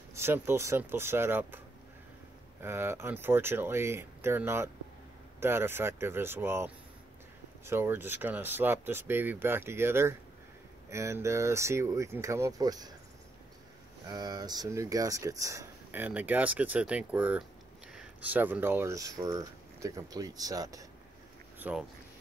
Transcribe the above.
Simple, simple setup. Unfortunately, they're not that effective as well. So we're just gonna slap this baby back together and see what we can come up with. Some new gaskets. And the gaskets, I think, were $7 for the complete set. So.